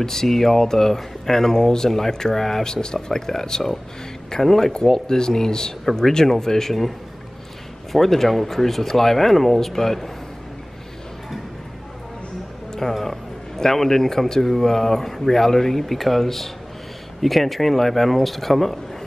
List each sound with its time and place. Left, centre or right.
0.0 s speech: centre
7.9 s speech: centre
12.9 s speech: centre